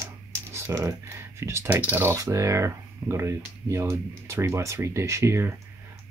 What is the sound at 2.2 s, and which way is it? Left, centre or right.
Speech, right.